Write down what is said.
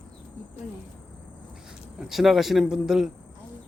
이쁘네. 지나가시는 분들.